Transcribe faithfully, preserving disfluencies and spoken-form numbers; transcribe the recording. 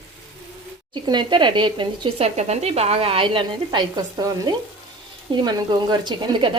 Chicken అయితే ready అయిపోయింది. చూసారు కదండి, బాగా ఆయిల్ అనేది పైకి వస్తూ ఉంది. ఇది మన గోంగూర చికెన్ కదా.